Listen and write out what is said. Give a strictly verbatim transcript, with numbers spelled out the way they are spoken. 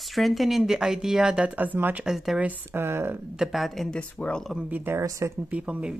Strengthening the idea that as much as there is uh, the bad in this world, or maybe there are certain people maybe.